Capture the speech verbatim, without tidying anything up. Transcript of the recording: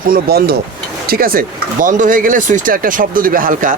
সম্পূর্ণ বন্ধ, ঠিক আছে? বন্ধ হয়ে গেলে সুইচটা একটা শব্দ দিবে হালকা।